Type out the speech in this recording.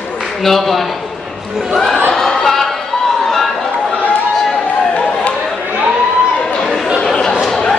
Nobody.